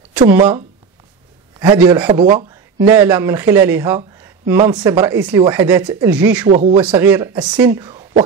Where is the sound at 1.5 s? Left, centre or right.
Centre.